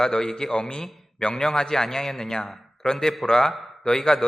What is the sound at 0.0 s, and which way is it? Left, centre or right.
A man's voice, centre.